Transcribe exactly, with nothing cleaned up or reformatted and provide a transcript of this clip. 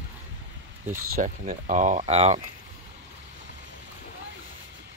Just checking it all out.